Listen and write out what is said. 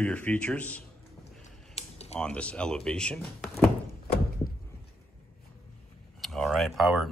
Your features on this Elevation. All right, power